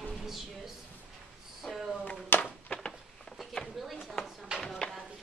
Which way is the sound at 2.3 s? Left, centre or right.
Left.